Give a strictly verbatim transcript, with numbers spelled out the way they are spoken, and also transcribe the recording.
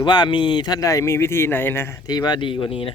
ว่ามีท่านใดมีวิธีไหนนะที่ว่าดีกว่านี้นะ